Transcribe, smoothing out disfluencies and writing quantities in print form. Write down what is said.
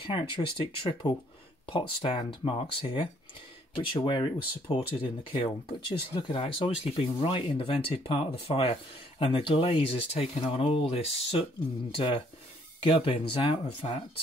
Characteristic triple pot stand marks here, which are where it was supported in the kiln. But just look at that, it's obviously been right in the vented part of the fire, and the glaze has taken on all this soot and gubbins out of that.